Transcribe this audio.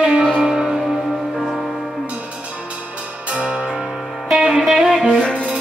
(no speech)